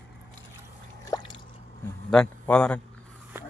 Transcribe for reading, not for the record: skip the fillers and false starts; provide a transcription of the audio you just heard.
రండి, పోదాం రండి.